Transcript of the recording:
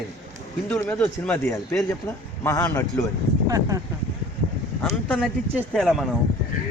హిందువుల మీద ఒక సినిమా తీయాలి, పేరు చెప్పనా? మహానటులు అని. అంత నటించేస్తే ఎలా మనం?